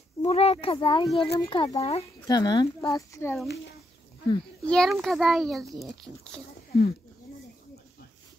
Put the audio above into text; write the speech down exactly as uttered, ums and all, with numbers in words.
Buraya kadar yarım kadar Tamam. bastıralım. Hı. Yarım kadar yazıyor çünkü. Hı.